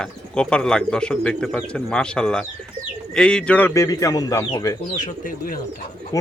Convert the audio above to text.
Copper lakh দর্শক দেখতে পাচ্ছেন মাশাআল্লাহ। এই জোড়ার বেবি কেমন দাম হবে? 1500 থেকে 2000 টাকা।